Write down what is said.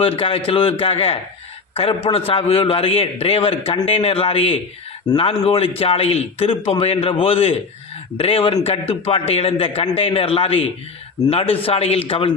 செல்வதற்காக கருப்பணசாமி கோவில் அருகே டிரைவர் கண்டெய்னர் லாரியை 4 வழிச்சாலையில் திருப்ப முயன்ற போது டிரைவரின் கட்டுப்பாட்டை இழந்த கண்டெய்னர் லாரி நடுசாலையில் கவிழ்ந்தது.